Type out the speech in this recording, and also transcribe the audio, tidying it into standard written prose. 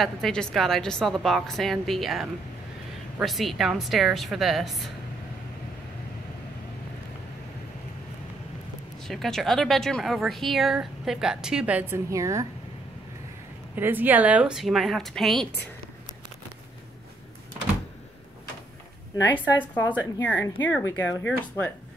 That they just got. I just saw the box and the receipt downstairs for this. So you've got your other bedroom over here. They've got two beds in here. It is yellow, so you might have to paint. Nice size closet in here, and here we go. Here's what